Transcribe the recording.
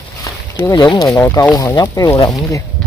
Chứ cái Dũng rồi ngồi câu hồi nhóc cái bộ động kia.